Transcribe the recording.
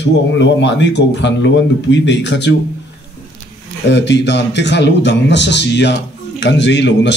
Thu a awm lo a, mahni kohhran lo a nupui neih kha chu tih dan te kha lo dang nasa si a, kan zei lo nasa.